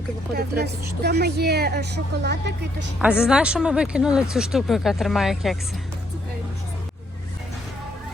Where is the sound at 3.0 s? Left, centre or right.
Centre.